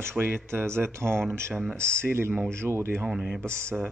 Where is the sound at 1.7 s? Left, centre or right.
Left.